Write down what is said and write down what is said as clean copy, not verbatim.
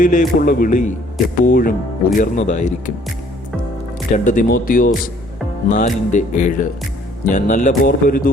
ലേക്കുള്ള വിളി എപ്പോഴും ഉയർന്നതായിരിക്കും. 2 തിമോത്തിയോസ് 4:7. ഞാൻ നല്ല പോർ പൊരുതു,